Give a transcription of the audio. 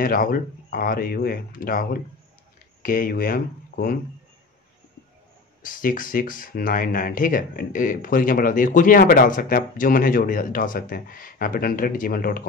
Rahul RUA Rahul KUM Kum 6699, ठीक है। For example डाल दिए, कुछ भी यहाँ पे डाल सकते हैं आप, जो मन है जो डाल सकते हैं। यहाँ पे gmail.com।